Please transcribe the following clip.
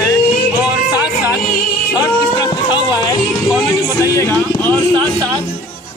और साथ साथ छठ किस तरह लिखा हुआ है कमेंट में बताइएगा। और साथ साथ।